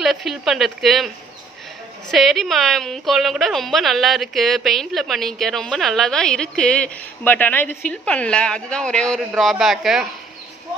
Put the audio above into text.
Fill பண்ணுறதுக்கு. சரிம்மா, உன் கோலம் கூட ரொம்ப நல்லா இருக்குது, பெயிண்டில் பண்ணிக்க ரொம்ப நல்லா தான் இருக்குது. பட் ஆனால் இது ஃபில் பண்ணல, அதுதான் ஒரே ஒரு ட்ராபேக்கு.